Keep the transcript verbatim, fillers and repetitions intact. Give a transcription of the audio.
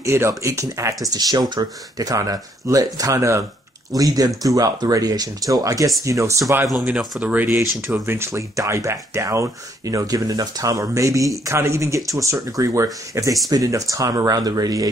It up, it can act as the shelter to kind of let, kind of lead them throughout the radiation until, I guess, you know, survive long enough for the radiation to eventually die back down, you know, given enough time, or maybe kind of even get to a certain degree where if they spend enough time around the radiation,